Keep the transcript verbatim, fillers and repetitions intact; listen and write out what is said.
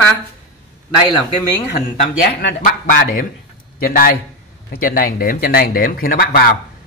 Đây là một cái miếng hình tam giác, nó bắt ba điểm trên đây, trên đây một điểm, trên đây một điểm. Khi nó bắt vào.